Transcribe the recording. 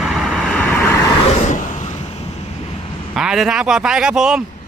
เดินทางปลอดภัยครับผม